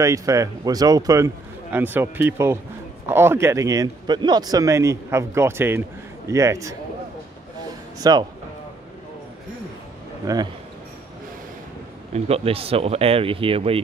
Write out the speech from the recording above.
Trade Fair was open, and so people are getting in, but not so many have got in yet. So, and you've got this sort of area here where you